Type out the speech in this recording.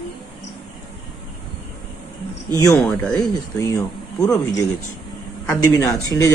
ইয়ো, এটা দেখেছিস তো, ইয়ো পুরো ভিজে গেছে, হাত দিবি না, ছিঁড়ে।